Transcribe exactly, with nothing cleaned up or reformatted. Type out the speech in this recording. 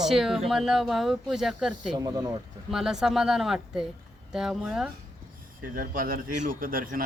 शिव मनोभावे पूजा करते. समाधान वाटतं. मला समाधान वाटतंय त्यामुळं. शेजार पाजारचे लोक दर्शना.